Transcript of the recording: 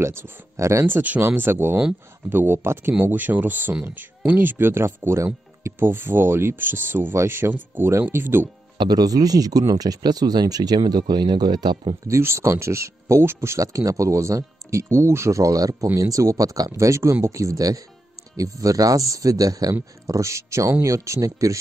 Pleców. Ręce trzymamy za głową, aby łopatki mogły się rozsunąć. Unieś biodra w górę i powoli przesuwaj się w górę i w dół, aby rozluźnić górną część pleców, zanim przejdziemy do kolejnego etapu. Gdy już skończysz, połóż pośladki na podłodze i ułóż roller pomiędzy łopatkami. Weź głęboki wdech i wraz z wydechem rozciągnij odcinek piersiowy.